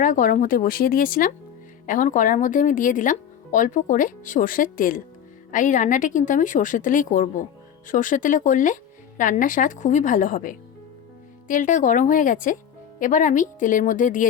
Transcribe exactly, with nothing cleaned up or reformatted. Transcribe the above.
কড়া গরম হতে বসিয়ে দিয়েছিলাম। এখন কড়ার মধ্যে আমি দিয়ে দিলাম অল্প করে সর্ষের তেল। আর এই রান্নাটি কিন্তু আমি সর্ষের তেলেই করব। সর্ষের তেলে করলে রান্নার স্বাদ খুবই ভালো হবে। তেলটা গরম হয়ে গেছে। এবার আমি তেলের মধ্যে দিয়ে